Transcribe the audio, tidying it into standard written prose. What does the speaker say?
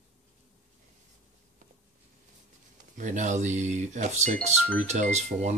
Right now the F6 retails for